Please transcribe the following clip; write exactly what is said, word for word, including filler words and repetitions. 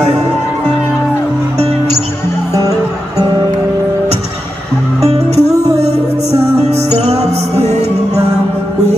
The way time stops when I'm with.